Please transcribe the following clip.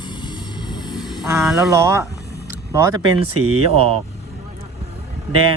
แล้วล้อจะเป็นสีออก แดง